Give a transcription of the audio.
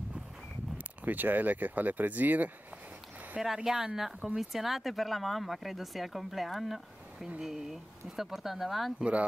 Qui c'è Ele che fa le presine. Per Arianna, commissionate per la mamma, credo sia il compleanno, quindi mi sto portando avanti. Brava.